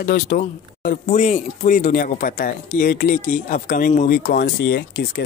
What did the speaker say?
दोस्तों, और पूरी पूरी दुनिया को पता है कि एटली की अपकमिंग मूवी कौन सी है, किसके।